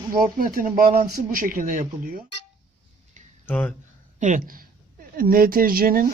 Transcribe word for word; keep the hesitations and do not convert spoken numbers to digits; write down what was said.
Voltmetrenin bağlantısı bu şekilde yapılıyor. Evet. Evet. N T C'nin.